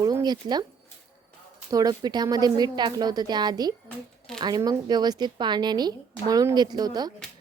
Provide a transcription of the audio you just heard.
मळून घेतलं. थोडं पिठामध्ये मीठ टाकलं होतं त्याआधी आणि मग व्यवस्थित पाण्याने मळून घेतलं होतं.